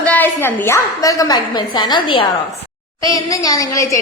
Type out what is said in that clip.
Guys, ഞാൻ Diya. Welcome back to my channel Diya Rocks. അപ്പൊ ഇന്ന് ഞാൻ നിങ്ങളെ